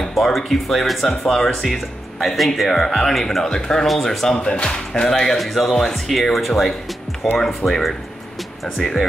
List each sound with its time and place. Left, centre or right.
0.1 s speech: centre
3.8 s speech: centre
4.4 s speech: left
5.4 s speech: centre